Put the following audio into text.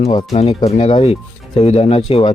वाचनाने करण्यात आले. संविधानाचे.